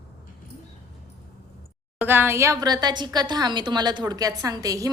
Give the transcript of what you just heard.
बघा, या व्रताची कथा मी तुम्हाला थोडक्यात सांगते. ही.